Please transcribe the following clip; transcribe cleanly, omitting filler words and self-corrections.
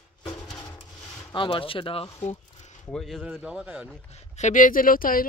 ها، بارکلا، خوب. خوبه، یه ذره بیام قیار نی. خب، بیا جلو تا ایرو.